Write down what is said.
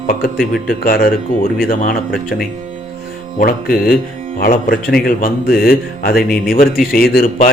பக்கத்து வீட்டுக்காரருக்கு ஒரு விதமான பிரச்சனை. உனக்கு பல பிரச்சனைகள் வந்து அதை நீ நிவர்த்தி செய்திருப்பாய்.